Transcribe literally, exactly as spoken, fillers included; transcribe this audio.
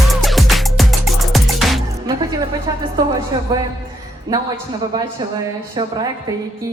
Ми хотіли почати з того, щоб ви наочно побачили, що проекти, які